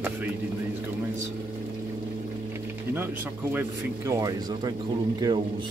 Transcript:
Feeding these guys. You notice I call everything guys, I don't call them girls.